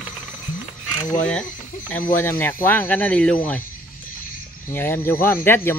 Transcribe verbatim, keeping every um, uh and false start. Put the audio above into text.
Em quên em quên em nẹt quá cái nó đi luôn rồi. Nhờ em chịu khó em test giùm.